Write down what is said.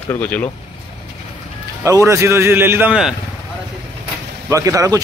कर को चलो। और वो रसीद वसीद ले ली था हमने, बाकी थारा कुछ।